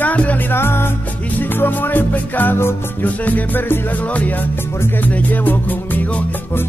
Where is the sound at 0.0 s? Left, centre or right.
Left.